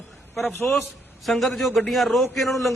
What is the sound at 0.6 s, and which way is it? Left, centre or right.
Speech, left.